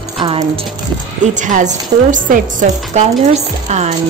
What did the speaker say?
And it has 4 sets of colors and